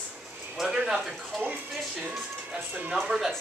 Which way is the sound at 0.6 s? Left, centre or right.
Right.